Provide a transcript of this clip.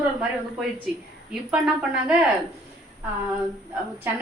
மாதிரி வந்து போயிடுச்சு. இப்போ என்ன பண்ணாங்க, சென்னை.